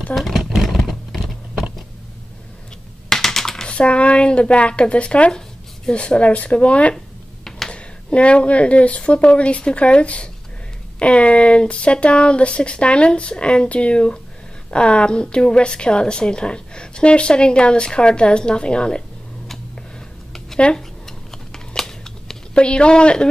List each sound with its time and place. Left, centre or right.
0.1 s speech: centre
0.6 s a sound: centre
3.1 s typing: centre
3.6 s speech: left
7.4 s a sound: centre
7.7 s speech: left
20.5 s speech: left
21.0 s a sound: centre
22.5 s speech: left